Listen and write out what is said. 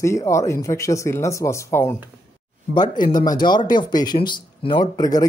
Or infectious illness was found. But in the majority of patients, no triggering